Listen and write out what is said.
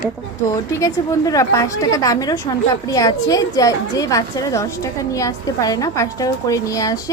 তো ঠিক আছে বন্ধুরা, 5 টাকা দামেরও শনপাপড়ি আছে। যে বাচ্চারা 10 টাকা নিয়ে আসতে পারে না, 5 টাকা করে নিয়ে আসে।